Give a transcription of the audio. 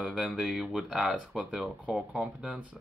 Then they would ask what their core competence.